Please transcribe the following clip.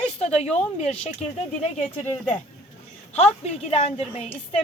Protestoda yoğun bir şekilde dile getirildi. Halk bilgilendirmeyi.